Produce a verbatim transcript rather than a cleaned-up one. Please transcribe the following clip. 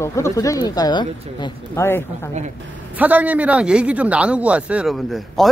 그것도 도전이니까요. 그렇죠, 그렇죠. 아, 예, 감사합니다. 사장님이랑 얘기 좀 나누고 왔어요, 여러분들. 어,